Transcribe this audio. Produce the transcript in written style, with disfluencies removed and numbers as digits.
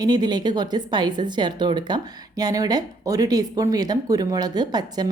ഇനി ഇതിലേക്ക് കുറച്ച് സ്പൈസസ് ചേർത്ത് കൊടുക്കാം. ഞാനിവിടെ 1 ടീസ്പൂൺ വീതം കുരുമുളക്,